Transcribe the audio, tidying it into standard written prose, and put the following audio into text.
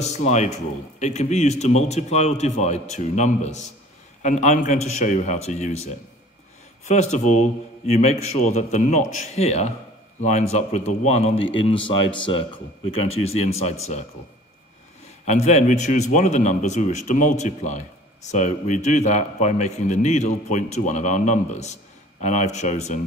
Slide rule. It can be used to multiply or divide two numbers, and I'm going to show you how to use it. First of all, you make sure that the notch here lines up with the one on the inside circle. We're going to use the inside circle. And then we choose one of the numbers we wish to multiply. So we do that by making the needle point to one of our numbers. And I've chosen